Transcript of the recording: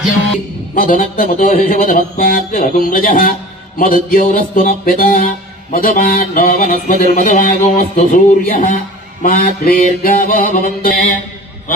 మధునక్తమతో శిశువదవత్పాత్వివగుం రజః మధుద్యౌరస్తు న పితా మధుమాన్నో వనస్పతిర్మధువాగోస్తు సూర్యః మాద్వీర్గావో భవంతు.